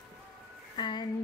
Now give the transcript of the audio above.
And.